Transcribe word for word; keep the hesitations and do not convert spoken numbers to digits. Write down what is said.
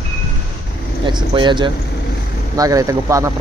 Jak se pojedzie. Nagraj tego pana.